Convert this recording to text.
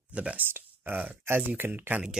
the best, as you can kind of get.